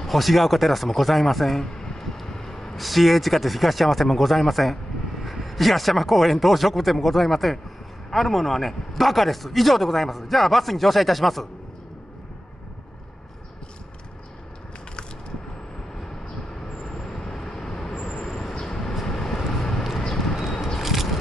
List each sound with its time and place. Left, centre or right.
0.0 s a man's voice: centre
2.1 s vehicle: centre
2.8 s a man's voice: centre
17.3 s vehicle: centre
20.2 s a sound: centre